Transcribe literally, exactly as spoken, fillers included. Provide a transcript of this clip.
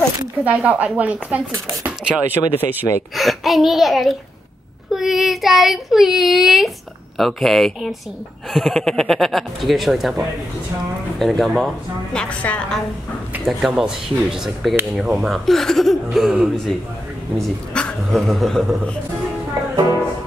Because I got one expensive present. Charlie, show me the face you make. I need to get ready. Please, Daddy, please. Okay. And scene. Did you get a Shirley Temple? And a gumball? Next, uh, um. That gumball's huge. It's like bigger than your whole mouth. Oh, let me see. Let me see.